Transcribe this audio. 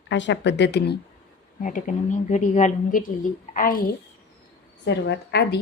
अशा पद्धतीने या ठिकाणी मी घडी घालून घेतलेली आहे सर्वात आधी.